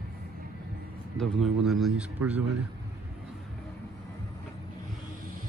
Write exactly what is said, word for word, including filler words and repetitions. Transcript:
Давно его, наверное, не использовали.